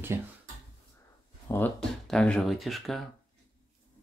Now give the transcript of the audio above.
Вот, также вытяжка.